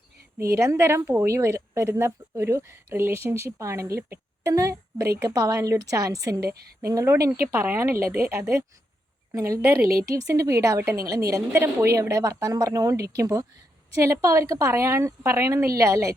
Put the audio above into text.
നിരന്തരം പോയി വരുന്ന ഒരു റിലേഷൻഷിപ്പാണെങ്കിൽ പെട്ടെന്ന് ബ്രേക്കപ്പ് ആവാനുള്ളൊരു ചാൻസ് ഉണ്ട്. നിങ്ങളോട് എനിക്ക് പറയാനുള്ളത്, അത് നിങ്ങളുടെ റിലേറ്റീവ്സിന്റെ വീടാവട്ടെ, നിങ്ങൾ നിരന്തരം പോയി അവിടെ വർത്തമാനം പറഞ്ഞുകൊണ്ടിരിക്കുമ്പോൾ ചിലപ്പോൾ അവർക്ക് പറയണമെന്നില്ല അല്ലേ.